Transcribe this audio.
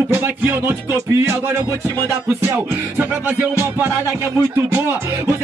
Prova que eu não te copio, agora eu vou te mandar pro céu. Só pra fazer uma parada que é muito boa. Você